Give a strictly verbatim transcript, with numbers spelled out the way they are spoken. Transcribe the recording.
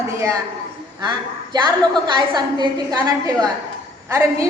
या. हा, चार लोक काय सांगते ते कानात ठेवा. अरे मी.